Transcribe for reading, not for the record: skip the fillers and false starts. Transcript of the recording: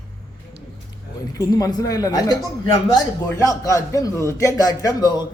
എനിക്കൊന്നും മനസ്സിലായില്ല.